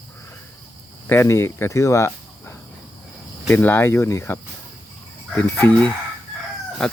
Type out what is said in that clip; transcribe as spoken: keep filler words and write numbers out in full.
แต่นี่ก็ถือว่า เป็นหลายอยู่นี่ครับ เป็นฟรี